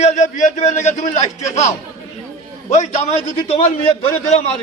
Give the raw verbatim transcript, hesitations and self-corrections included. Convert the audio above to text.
যে বিয়ে দেবে লেগে তুমি লাইটে খাও, ওই জামাই যদি তোমার মেয়ে ধরে ধরে মারে।